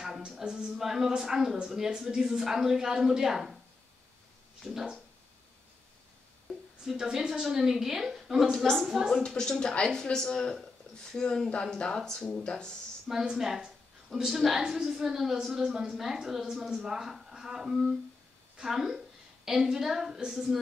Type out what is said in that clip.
Also es war immer was anderes und jetzt wird dieses andere gerade modern. Stimmt das? Es liegt auf jeden Fall schon in den Genen. Nochmal zusammengefasst. Und bestimmte Einflüsse führen dann dazu, dass man es merkt. Und bestimmte Einflüsse führen dann dazu, dass man es merkt oder dass man es wahrhaben kann. Entweder ist es eine